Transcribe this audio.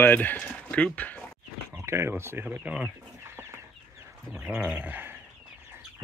Lead coop. Okay, let's see how they're doing. All right.